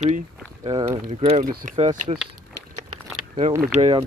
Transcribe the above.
The Greyhound is the fastest. On the Greyhound.